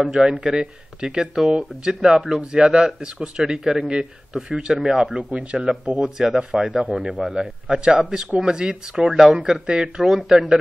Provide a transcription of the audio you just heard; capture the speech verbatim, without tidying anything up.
Join करें, ठीक है। तो जितना आप लोग ज़्यादा इसको स्टडी करेंगे तो फ्यूचर में आप लोग को इंशाल्लाह बहुत ज़्यादा फ़ायदा होने वाला है। अच्छा, अब इसको मज़ीद स्क्रॉल डाउन करते हैं। ट्रोन थंडर।